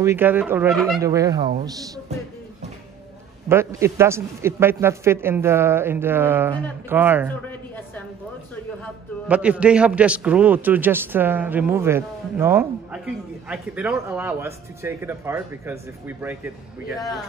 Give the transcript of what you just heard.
We got it already in the warehouse. But it doesn't. It might not fit in the car. It's already assembled, so you have to. But if they have the screw to just remove it, no? I can. They don't allow us to take it apart because if we break it, we get in